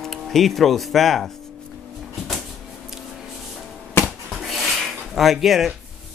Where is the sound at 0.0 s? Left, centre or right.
Centre.